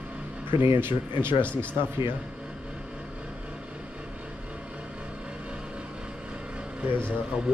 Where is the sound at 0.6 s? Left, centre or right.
Right.